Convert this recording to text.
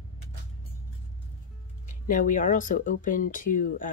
Now we are also open to